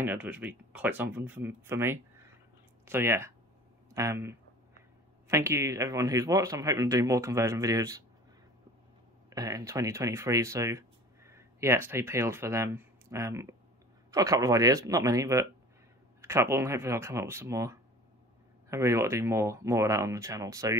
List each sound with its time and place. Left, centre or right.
0.0 s speech: centre
9.3 s speech: centre